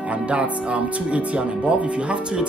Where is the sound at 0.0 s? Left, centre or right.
Right.